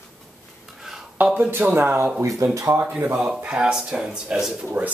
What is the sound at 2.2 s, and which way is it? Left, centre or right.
Speech, right.